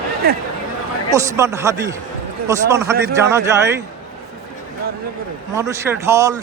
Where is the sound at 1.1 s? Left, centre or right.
Centre.